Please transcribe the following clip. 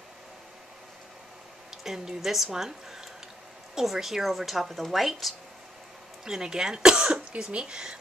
And do this one over here over top of the white. And again, excuse me,